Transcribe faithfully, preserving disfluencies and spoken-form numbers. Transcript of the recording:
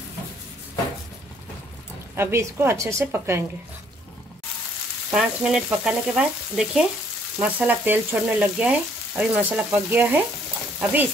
अभी इसको अच्छे से पकाएंगे। पाँच मिनट पकाने के बाद देखिए मसाला तेल छोड़ने लग गया है। अभी मसाला पक गया है। अभी।